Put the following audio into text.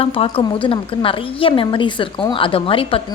பார்க்கும்போது நமக்கு நிறைய மெமரிஸ் இருக்கும். அதை மாதிரி பார்த்தீங்கன்னா.